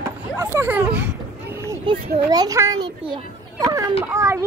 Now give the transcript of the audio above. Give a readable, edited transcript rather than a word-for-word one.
तो हम इसको बैठा लेती है तो हम और भी।